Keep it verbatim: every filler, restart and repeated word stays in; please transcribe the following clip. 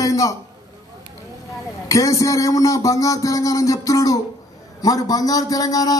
అయిందా? కేసీఆర్ ఏమున్నా బంగారు తెలంగాణ అని చెప్తున్నాడు. మరి బంగారు తెలంగాణ.